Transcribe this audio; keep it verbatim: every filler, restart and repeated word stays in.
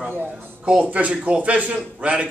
Yes. Coefficient, coefficient, radical.